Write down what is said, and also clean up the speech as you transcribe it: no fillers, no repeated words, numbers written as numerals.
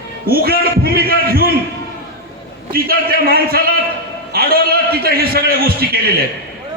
उघड भूमिका घेऊन तिथं त्या माणसाला अडवलं, तिथं हे सगळ्या गोष्टी केलेल्या आहेत.